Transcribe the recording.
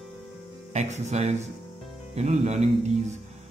Exercise, learning these.